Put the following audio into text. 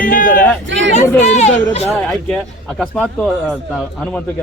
ಇದ್ದಾರೆ. ಇಬ್ಬರದ್ದು ವಿರುದ್ಧ ವಿರುದ್ಧ ಆಯ್ಕೆ. ಅಕಸ್ಮಾತ್ ಹನುಮಂತ.